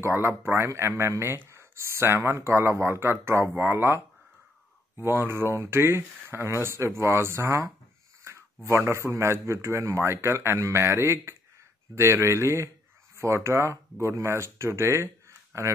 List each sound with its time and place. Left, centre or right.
0.0 s speech: right
8.2 s a sound: right
8.6 s speech: right